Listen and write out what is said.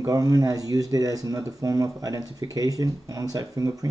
Government has used it as another form of identification alongside fingerprints.